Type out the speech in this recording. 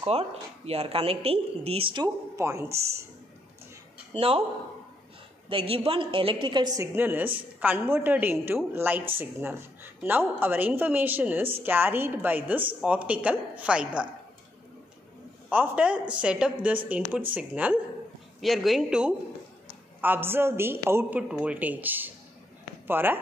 Cord, we are connecting these 2 points. Now the given electrical signal is converted into light signal. Now our information is carried by this optical fiber. After set up this input signal, we are going to observe the output voltage for a